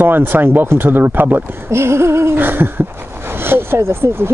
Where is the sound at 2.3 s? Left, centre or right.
Right.